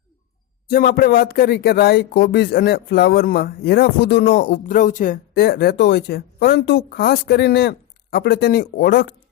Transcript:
જેમ આપણે વાત કરી કે રાઈ, કોબીજ અને ફ્લાવરમાં હીરાફુદુનો ઉપદ્રવ છે તે રહેતો હોય છે, પરંતુ ખાસ કરીને આપણે તેની ઓળખ.